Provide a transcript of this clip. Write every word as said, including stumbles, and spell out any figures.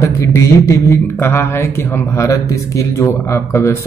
कि D G T भी कहा है कि हम भारत स्किल जो आपका वेबसाइट।